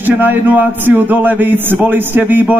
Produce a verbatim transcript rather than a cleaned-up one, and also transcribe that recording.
Ešte na jednu akciu do Levíc, boli ste výborní.